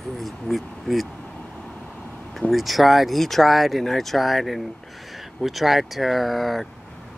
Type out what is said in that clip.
We tried, he tried and I tried, and we tried to.